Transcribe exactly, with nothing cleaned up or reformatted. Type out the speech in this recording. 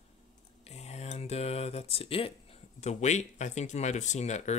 And uh, that's it. The weight, I think you might have seen that earlier.